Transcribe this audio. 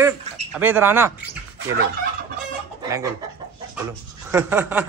अबे इधर आना, ये लो मैंगो, बोलो।